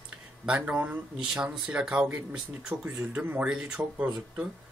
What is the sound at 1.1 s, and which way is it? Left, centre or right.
Speech, centre.